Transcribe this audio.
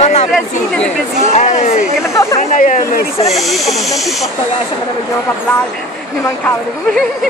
Brasile, do Brasil. Che la volta ieri sera complimenti in portoghese, me ne vogliamo parlare, mi mancavano i complimenti.